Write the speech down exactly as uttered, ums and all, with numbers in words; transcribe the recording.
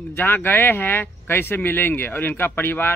जहाँ गए हैं कैसे मिलेंगे और इनका परिवार।